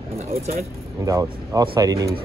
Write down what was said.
On the outside? In the outside and inside.